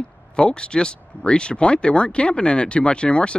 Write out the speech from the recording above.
Folks just reached a point they weren't camping in it too much anymore, so